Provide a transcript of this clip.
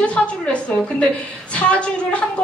사주를 했어요. 근데 사주를 한 거.